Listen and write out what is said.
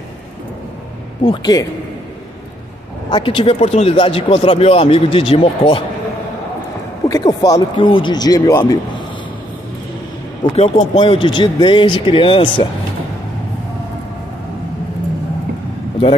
Por quê? Aqui tive a oportunidade de encontrar meu amigo Didi Mocó. Por que que eu falo que o Didi é meu amigo? Porque eu acompanho o Didi desde criança. Quando eu era